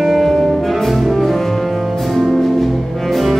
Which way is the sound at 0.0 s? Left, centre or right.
Centre.